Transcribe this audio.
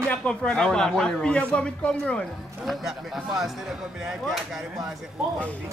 Me I come from the bar. I come round. That make the boss they come in and can't the boss say, oh,